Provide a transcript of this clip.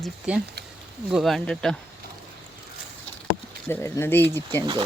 Egyptian guava ഉണ്ട് കേട്ടോ. ഇത് വരുന്നത് ഈജിപ്ത്യൻ ഗുവ.